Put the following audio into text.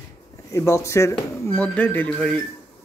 এই বক্সের মধ্যে ডেলিভারি।